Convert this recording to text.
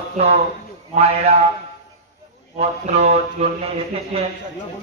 মায়েরা বস্ত্র জন্য এসেছেন।